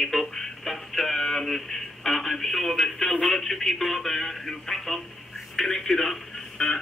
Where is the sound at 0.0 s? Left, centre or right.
Centre.